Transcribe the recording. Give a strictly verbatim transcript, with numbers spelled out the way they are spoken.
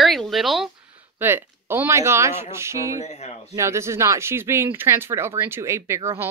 Very little, but oh my gosh, That's not her she... permanent house. She No, this is not. She's being transferred over into a bigger home.